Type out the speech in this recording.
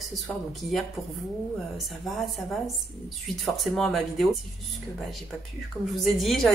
Ce soir, donc hier pour vous, ça va, suite forcément à ma vidéo. C'est juste que j'ai pas pu, comme je vous ai dit, j'avais